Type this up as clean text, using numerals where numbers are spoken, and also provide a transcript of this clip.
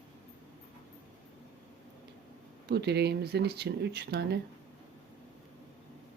Bu direğimizin için 3 tane.